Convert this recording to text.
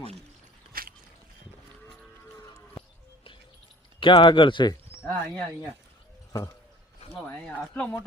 ક્યાં આગળ છે? હા, અહીંયા અહીંયા. હા. અહીંયા આટલો મોટો.